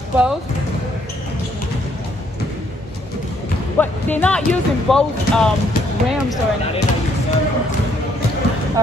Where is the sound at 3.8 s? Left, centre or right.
Centre.